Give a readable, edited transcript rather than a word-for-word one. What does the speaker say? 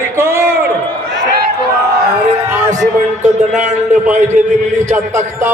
कोण? अरे असं म्हणतो दंड पाहिजे दिल्लीच्या तख्ता.